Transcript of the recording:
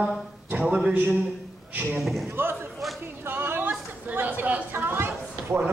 Television Champion. You lost it 14 times? You lost it 14 times?